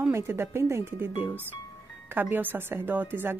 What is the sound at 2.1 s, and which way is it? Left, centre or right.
Speech, right.